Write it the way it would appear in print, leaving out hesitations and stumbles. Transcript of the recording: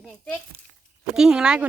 แห่งเต็ก ตะกี้แห่งหลายกว่า